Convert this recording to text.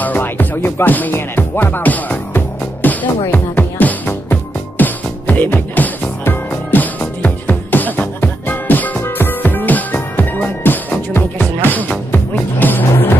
All right, so you've got me in it. What about her? Don't worry about me. Very magnanimous indeed. Jimmy, won't you make us an uncle? We can't.